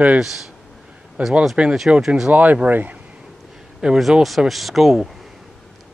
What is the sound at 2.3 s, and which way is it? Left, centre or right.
Speech, right.